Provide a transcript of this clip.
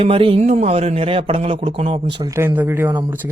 அதே மாதிரி இன்னும் அவர் நிறைய படங்களை கொடுக்கணும் அப்படின்னு சொல்லிட்டு இந்த வீடியோ நான் முடிச்சுக்கிறேன்.